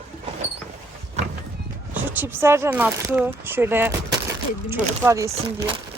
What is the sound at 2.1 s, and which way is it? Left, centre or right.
Speech, centre.